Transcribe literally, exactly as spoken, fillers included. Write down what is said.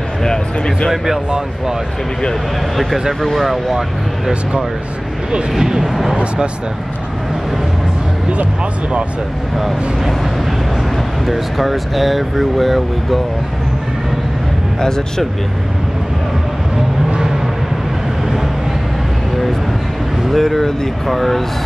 Yeah, it's gonna be good. It's gonna be a long vlog. It's gonna be good. Because everywhere I walk, there's cars. Look at those wheels, bro. Disgusting. There's a positive offset. Oh. There's cars everywhere we go. As it should be. There's literally cars.